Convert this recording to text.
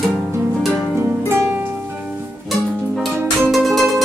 (no speech)